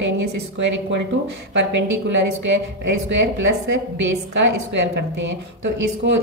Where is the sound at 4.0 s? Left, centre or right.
Right.